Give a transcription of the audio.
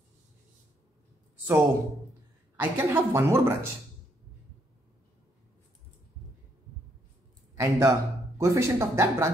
So I can have one more branch, and the coefficient of that branch